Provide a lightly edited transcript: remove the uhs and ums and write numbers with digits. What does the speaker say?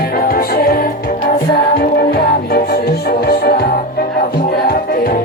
Się, a za murami przyszłość ma, a w murach ty.